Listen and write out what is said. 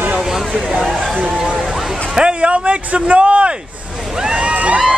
Hey, y'all make some noise!